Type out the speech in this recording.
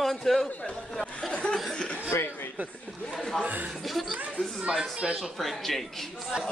On too? Wait, wait. This is my special friend Jake.